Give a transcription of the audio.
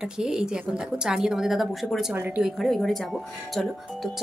খেয়ে এই যে এখন দেখো চা নিয়ে তোমাদের দাদা বসে পড়েছে অলরেডি ওই ঘরে যাবো, চলো। তো।